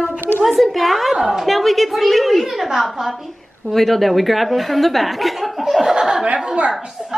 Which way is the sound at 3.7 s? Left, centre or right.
Centre.